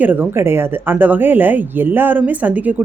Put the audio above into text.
கிடையாது. அந்த வகையில எல்லாருமே சந்திக்கக்கூடிய.